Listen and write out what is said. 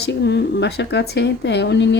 বাসার কাছে, তাই উনি নিয়ে।